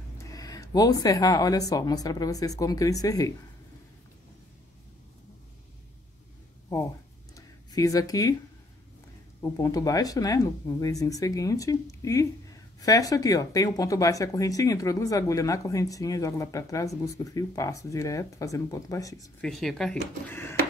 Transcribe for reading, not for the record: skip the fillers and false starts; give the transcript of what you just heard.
Vou encerrar, olha só, mostrar pra vocês como que eu encerrei. Ó, fiz aqui o ponto baixo, né, no vizinho seguinte, e fecho aqui, ó, tem o ponto baixo e a correntinha, introduzo a agulha na correntinha, jogo lá pra trás, busco o fio, passo direto, fazendo um ponto baixíssimo. Fechei a carreira.